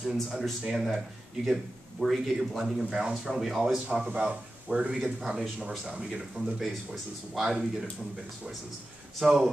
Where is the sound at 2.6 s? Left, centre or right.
Centre.